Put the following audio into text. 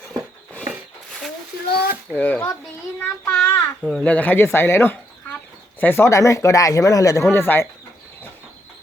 ผงชูรส เออ รสดีน้ำปลา เออแล้วแต่ใครจะใส่อะไรเนาะ ครับ ใส่ซอสได้ไหมก็ได้ใช่ไหมล่ะแล้วแต่คนจะใส่